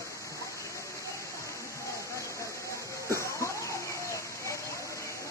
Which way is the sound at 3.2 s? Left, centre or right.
Left.